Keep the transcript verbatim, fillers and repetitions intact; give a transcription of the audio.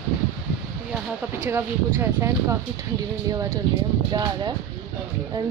यहाँ का पीछे का व्यू कुछ ऐसा है, काफ़ी ठंडी ठंडी हवा चल रही है, मज़ा आ रहा है। एंड।